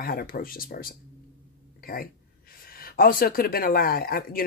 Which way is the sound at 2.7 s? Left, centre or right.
Left.